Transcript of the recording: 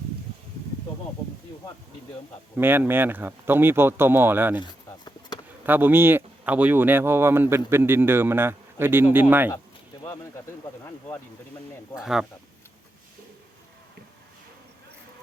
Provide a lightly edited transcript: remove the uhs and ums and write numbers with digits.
ตอม่อผมสิอยู่ฮอดดินเดิมครับ แม่นแม่นครับ ต้องมีตอม่อแล้วนี่นะ ครับ ถ้าบ่มีเอาบ่อยู่แน่เพราะว่ามันเป็นดินเดิมอะนะเอ้ยดินไม้ ครับ แต่ว่ามันก็ตื้นกว่าตัวนั้นเพราะว่าดินตัวนี้มันแน่นกว่า ครับ นะครับ